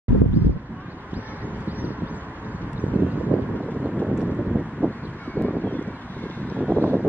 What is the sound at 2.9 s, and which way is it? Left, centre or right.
Wind noise, right.